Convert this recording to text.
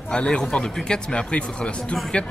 À l'aéroport de Phuket, mais après il faut traverser tout Phuket.